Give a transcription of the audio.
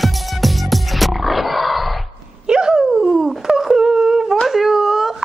Youhou! Coucou, bonjour.